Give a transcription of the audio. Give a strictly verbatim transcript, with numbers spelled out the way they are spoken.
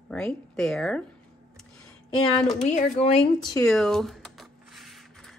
Right there. And we are going to